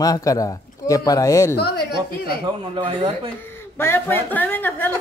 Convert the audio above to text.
Máscara, que para él. Vos, Picazón, ¿no le vas a ayudar, pues? Vaya, pues entonces venga a hacerlo.